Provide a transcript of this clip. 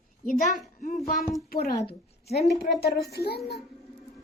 Я дам вам пораду. Землі проти рослина.